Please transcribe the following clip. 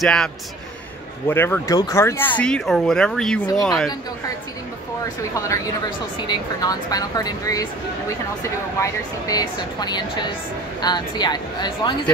Adapt whatever go-kart seat or whatever you want. We have done go-kart seating before, so we call it our universal seating for non-spinal cord injuries. And we can also do a wider seat base, so 20 inches. So yeah, as long as